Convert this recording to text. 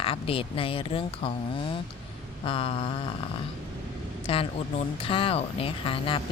อัปเดตในเรื่องของ การอุดหนุนข้าวนะคะนา